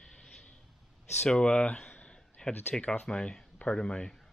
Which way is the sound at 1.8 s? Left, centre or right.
Left.